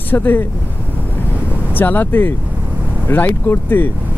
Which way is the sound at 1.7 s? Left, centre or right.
Left.